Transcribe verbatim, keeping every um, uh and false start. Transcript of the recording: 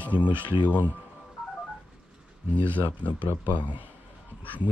С ним мы шли, он внезапно пропал. Уж мы.